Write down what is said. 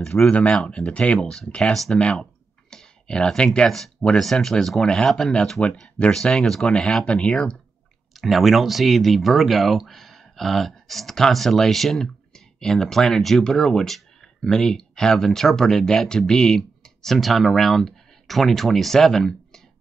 Threw them out and the tables and cast them out. And I think that's what essentially is going to happen. That's what they're saying is going to happen here. Now, we don't see the Virgo constellation and the planet Jupiter, which many have interpreted that to be sometime around 2027.